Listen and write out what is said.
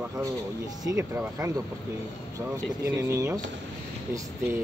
Trabajado y sigue trabajando porque sabemos que tiene niños.